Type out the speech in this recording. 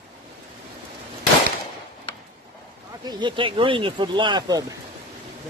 I can't hit that green for the life of me.